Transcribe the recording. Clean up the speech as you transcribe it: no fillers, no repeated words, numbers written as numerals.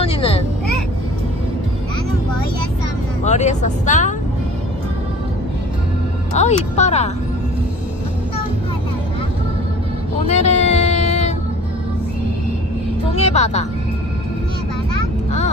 언니는? 나는 머리에 썼는데. 머리에 썼어? 어, 이뻐라. 어떤 바다가? 오늘은 동해바다. 동해바다? 어.